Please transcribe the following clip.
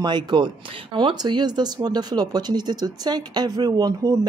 My God. I want to use this wonderful opportunity to thank everyone who